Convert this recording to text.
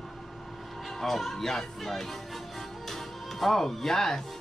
Oh, yes, like. Oh, yes.